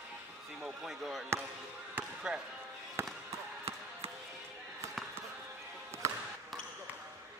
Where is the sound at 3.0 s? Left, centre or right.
Right.